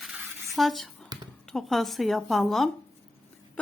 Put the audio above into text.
Saç tokası yapalım.